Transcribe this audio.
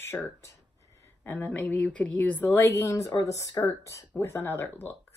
Shirt. And then maybe you could use the leggings or the skirt with another look.